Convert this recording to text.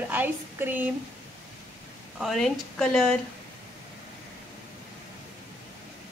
Ice cream, orange color.